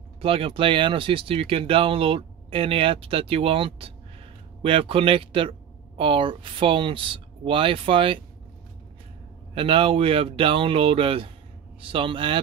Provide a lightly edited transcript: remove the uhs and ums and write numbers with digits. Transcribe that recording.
Plug and play Android system. You can download any apps that you want. We have connected our phone's Wi-Fi, and now we have downloaded some apps.